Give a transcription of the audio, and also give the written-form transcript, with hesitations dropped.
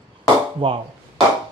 Wow.